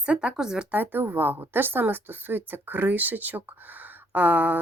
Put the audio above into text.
Це також звертайте увагу. Те ж саме стосується кришечок.